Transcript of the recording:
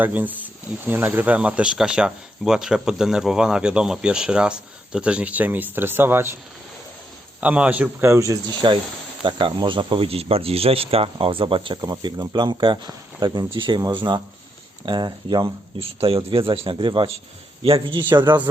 Tak więc ich nie nagrywałem, a też Kasia była trochę poddenerwowana, wiadomo, pierwszy raz, to też nie chciałem jej stresować. A mała śrubka już jest dzisiaj taka, można powiedzieć, bardziej rzeźka. O, zobaczcie, jaką ma piękną plamkę. Tak więc dzisiaj można ją już tutaj odwiedzać, nagrywać. I jak widzicie, od razu